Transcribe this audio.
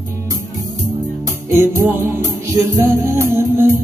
Et moi je l'aime.